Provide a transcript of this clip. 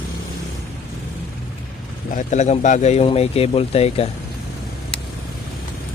Laki talagang bagay yung may cable tie ka.